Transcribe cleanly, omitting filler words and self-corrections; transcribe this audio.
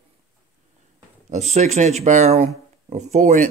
A 6-inch barrel, a 4-inch.